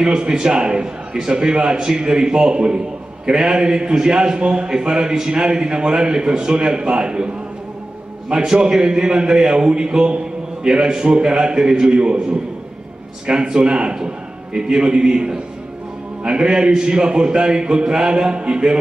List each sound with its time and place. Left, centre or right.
0.0 s a man's voice: right
13.3 s a man's voice: right